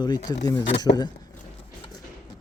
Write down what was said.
Doğru ittirdiğimizde şöyle.